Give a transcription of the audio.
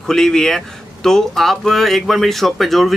खुली हुई है। तो आप एक बार मेरी शॉप पे जरूर।